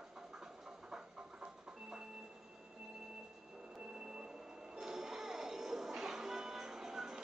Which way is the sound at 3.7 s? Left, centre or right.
Centre.